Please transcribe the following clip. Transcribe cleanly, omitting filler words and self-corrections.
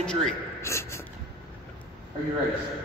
Injury. Are you ready?